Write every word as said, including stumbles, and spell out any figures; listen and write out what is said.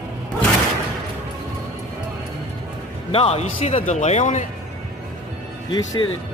No, you see the delay on it? You see it?